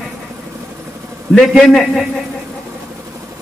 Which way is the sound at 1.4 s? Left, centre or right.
Centre.